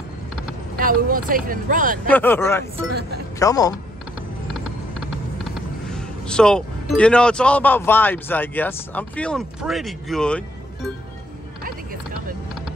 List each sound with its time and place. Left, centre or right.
0.7 s speech: right
2.0 s speech: centre
2.9 s speech: right
3.3 s speech: centre
5.4 s speech: centre